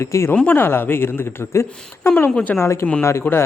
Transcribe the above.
ரொம்ப நாளாகவே இருந்துக்கிட்டு இருக்கு. நம்மளும் கொஞ்சம் நாளைக்கு முன்னாடி கூட.